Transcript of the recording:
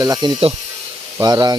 Lalaki nito. Parang